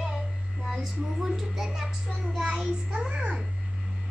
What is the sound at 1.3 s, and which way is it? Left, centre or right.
A child's voice, centre.